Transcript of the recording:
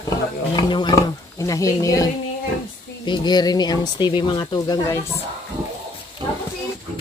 Ayan yung ano, inahin ni Piggery ni Elms TV, mga tugang, guys.